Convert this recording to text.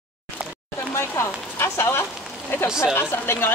同 Michael 握手啊！你同佢握手，另外。